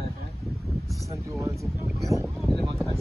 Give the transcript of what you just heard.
Sasa ndio waanze. Ile makazi.